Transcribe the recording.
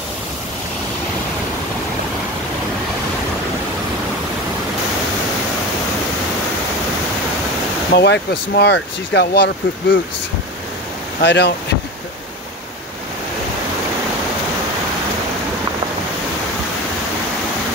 My wife was smart. She's got waterproof boots. I don't.